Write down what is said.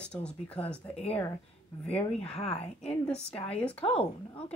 Because the air very high and the sky is cold. Okay.